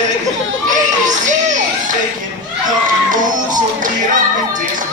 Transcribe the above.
ABC, taking up and move, so get up and dance.